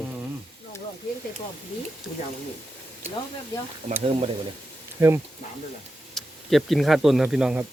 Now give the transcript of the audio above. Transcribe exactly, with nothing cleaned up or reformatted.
ลองลองเพลงใส่กล่องนี้ ทุกอย่างมัน แล้วแป๊บเดียว เอามาเพิ่มมาได้บ่เนี่ย เพิ่ม น้ำด้วยเหรอ เก็บกินค่าต้นครับพี่น้องครับ